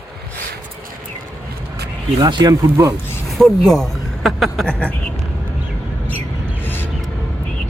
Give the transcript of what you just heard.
Russian football. Football.